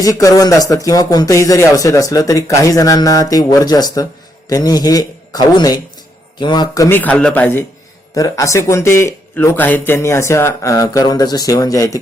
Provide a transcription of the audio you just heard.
जी करवंद असतात किंवा कोणतंही जरी औषध असलं तरी काही जणांना ते वर्ज्य असतं, त्यांनी हे खाऊ नये किंवा कमी खाल्लं पाहिजे. तर असे कोणते लोक आहेत त्यांनी अशा करवंदाचं सेवन जे आहे ते.